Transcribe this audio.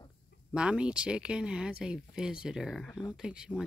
Mommy chicken has a visitor. I don't think she wants.